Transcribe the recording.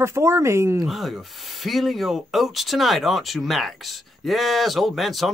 Performing. Oh, you're feeling your oats tonight, aren't you, Max? Yes, old man.